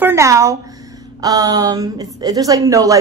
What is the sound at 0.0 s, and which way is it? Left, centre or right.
A woman's voice, centre.